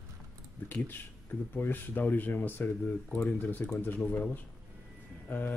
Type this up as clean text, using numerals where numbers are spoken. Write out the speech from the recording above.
De kitsch, que depois dá origem a uma série de 40 e não sei quantas novelas.